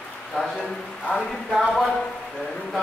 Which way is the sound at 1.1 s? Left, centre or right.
Centre.